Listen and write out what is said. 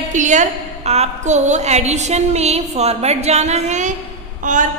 Clear? आपको addition में forward जाना है और।